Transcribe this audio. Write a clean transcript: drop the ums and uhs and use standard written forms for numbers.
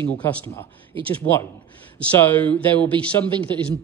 Single customer. It just won't. So there will be something that is